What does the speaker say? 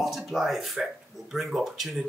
Multiplier effect will bring opportunity.